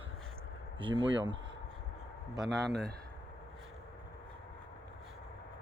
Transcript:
Zimują banany.